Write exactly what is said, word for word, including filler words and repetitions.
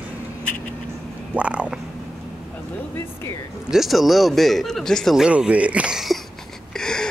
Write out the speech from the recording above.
Wow. A little bit scared. Just a little bit. Just a little bit.